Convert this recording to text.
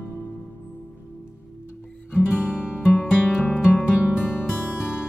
(no speech)